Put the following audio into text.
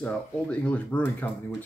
Old English Brewing Company, which